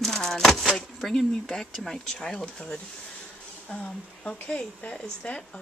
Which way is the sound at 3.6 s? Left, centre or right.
Left.